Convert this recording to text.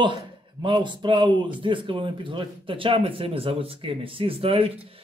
Мав справу з дисковими підгортачами цими заводськими, всі знають.